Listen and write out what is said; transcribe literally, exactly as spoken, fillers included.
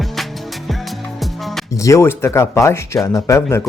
Є ось така паща, напевно,